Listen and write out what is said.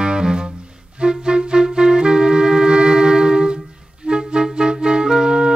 (no speech)